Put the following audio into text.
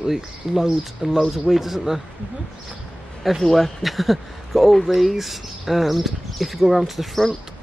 Loads and loads of weeds, isn't there? Everywhere. Got all these, and if you go around to the front,